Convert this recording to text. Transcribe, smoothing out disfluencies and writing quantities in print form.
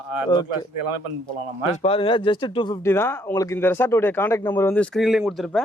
Low class எல்லாமே பண்ணி போகலாம் நம்ம. Just பாருங்க, ஜஸ்ட் 250 தான். உங்களுக்கு இந்த ரெசார்ட்டோடைய கான்டாக்ட் நம்பர் வந்து ஸ்க்ரீன்லேயும் கொடுத்துருப்பேன்.